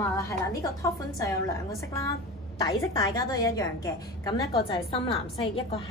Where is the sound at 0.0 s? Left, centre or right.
Centre.